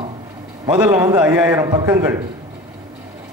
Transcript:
முதல்ல வந்து 5000 பக்கங்கள்.